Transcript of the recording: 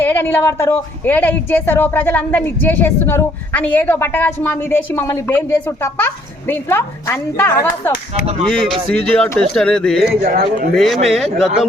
ఏడ నిలబడతారో, ఏడ ఇది చేస్తారో, ప్రజలందరినీ ఇది చేసేస్తున్నారు అని ఏదో బట్టగాల్చి మా మీదేసి మమ్మల్ని బ్లేమ్ చేసుడు తప్ప దీంట్లో అంతా అవాస్తవం. ఈ CGR test అనేది మేమే గతం.